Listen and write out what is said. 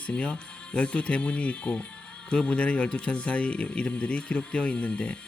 있으며 12 대문이 있고 그 문에는 12 천사의 이름들이 기록되어 있는데.